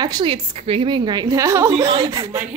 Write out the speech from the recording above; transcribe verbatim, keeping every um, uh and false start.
Actually, it's screaming right now. Only I do. My